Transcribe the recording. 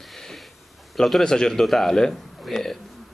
L'autore sacerdotale.